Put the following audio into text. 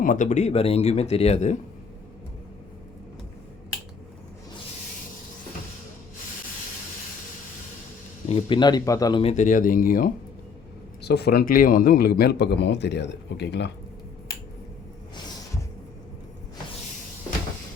மற்றபடி வேறு எங்கேயுமே தெரியாது. நீங்கள் பின்னாடி பார்த்தாலுமே தெரியாது எங்கேயும். ஸோ ஃப்ரண்ட்லேயும் வந்து உங்களுக்கு மேல் பக்கமாகவும் தெரியாது. ஓகேங்களா?